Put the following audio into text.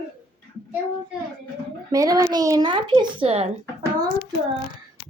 Merhaba Nehir, ne yapıyorsun? Oldu.